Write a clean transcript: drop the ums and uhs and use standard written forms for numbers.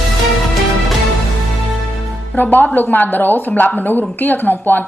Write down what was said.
របបលោកម៉ាឌូរ៉ូសម្លាប់មនុស្សរង្គាលក្នុងពាន់។